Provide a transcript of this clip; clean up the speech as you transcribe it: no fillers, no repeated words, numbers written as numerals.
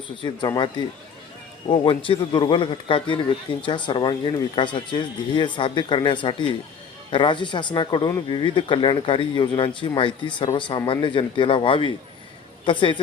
अनुसूचित जमाती व वंचित दुर्बल घटकातील व्यक्तींच्या सर्वांगीण विकासाचे ध्येय साध्य करण्यासाठी राज्य शासनाकडून विविध कल्याणकारी योजनांची माहिती सर्वसामान्य जनतेला व्हावी, तसेच.